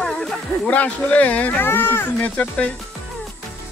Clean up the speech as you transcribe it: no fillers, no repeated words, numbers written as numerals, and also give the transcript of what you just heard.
ওরা আসলে বিউটিফুল নেচারটাই।